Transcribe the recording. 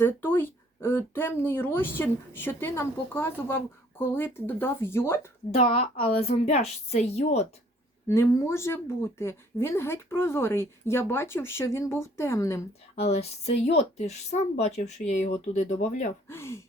Це той темний розчин, що ти нам показував, коли ти додав йод? Да, але зомбяш, це йод. Не може бути. Він геть прозорий. Я бачив, що він був темним. Але ж це йод, ти ж сам бачив, що я його туди додавав.